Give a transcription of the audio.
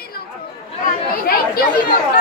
Denk je iemand?